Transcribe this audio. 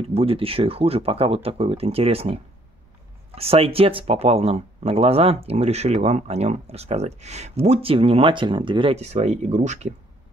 Будет еще и хуже. Пока вот такой вот интересный сайтец попал нам на глаза, и мы решили вам о нем рассказать. Будьте внимательны, доверяйте свои игрушки.